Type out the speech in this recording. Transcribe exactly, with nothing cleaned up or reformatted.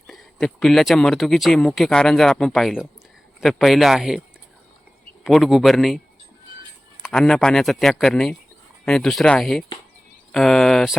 तर पिल्लाच्या मरतुकीचे मुख्य कारण जर आपण पाहिलं तर पहिलं आहे पोट गुबरणे, अन्न पाण्याचा त्याग करणे आणि दुसरं आहे.